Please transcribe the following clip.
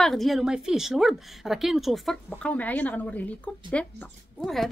ديالو ما فيهش الورد، راه كاين متوفر. بقاو معايا أنا غنوريه لكم دابا. وهذا.